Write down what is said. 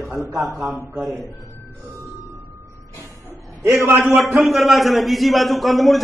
હલકા કામ કરે. એક બાજુ અઠ્ઠમ કરવા છે ને બીજી બાજુ કંદમૂળ.